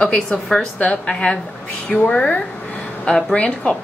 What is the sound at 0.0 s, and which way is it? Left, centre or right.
A woman's voice, left.